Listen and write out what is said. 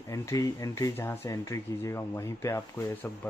Entry जहाँ से entry कीजिएगा वहीं पे आपको ये सब।